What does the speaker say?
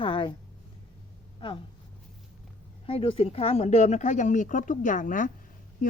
าย อ้าว ให้ดูสินค้าเหมือนเดิมนะคะ ยังมีครบทุกอย่างนะ